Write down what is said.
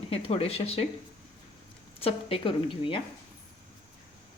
हे थोडेसे असे चपटे करून घेऊया.